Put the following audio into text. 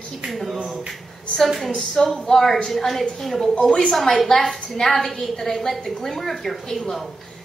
Keeping the moon. Something so large and unattainable, always on my left to navigate, that I let the glimmer of your halo